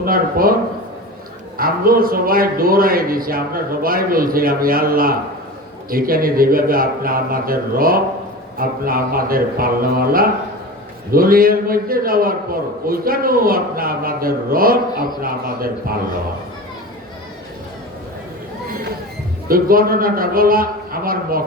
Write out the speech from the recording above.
শোনার পর আমরাও সবাই দৌড়াই দিছি, আমরা সবাই বলছিলাম, আল্লাহ, এখানে যেভাবে আপনি আমাদের রব, আপনি আমাদের পালনেওয়ালা, দুনিয়ার মধ্যে যাওয়ার পর ওইখানেও আপনি আমাদের রব, আপনি আমাদের পালনেওয়ালা। তো ঘটনাটা বলা আমার।